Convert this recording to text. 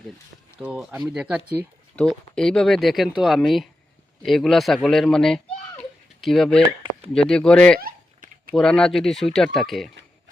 তো আমি দেখাচ্ছি। তো এইভাবে দেখেন তো আমি এগুলা ছাগলের মানে কিভাবে যদি ঘরে পুরানা যদি সোয়েটার থাকে।